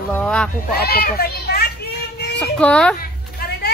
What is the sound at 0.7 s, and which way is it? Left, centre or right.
Speech, left.